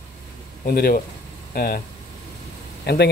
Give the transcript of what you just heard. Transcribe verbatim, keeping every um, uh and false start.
Mundur ya, Pak. Nah. Enteng.